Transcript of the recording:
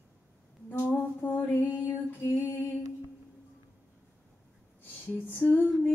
昇りゆき沈み。